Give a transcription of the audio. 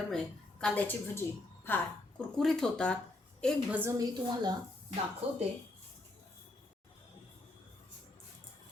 त्यामुळे कांद्याची भजी फार कुरकुरीत होतात. एक भजं मी तुम्हाला दाखवते.